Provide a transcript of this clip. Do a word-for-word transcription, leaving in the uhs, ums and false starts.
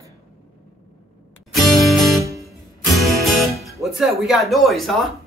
What's that? We got noise, huh?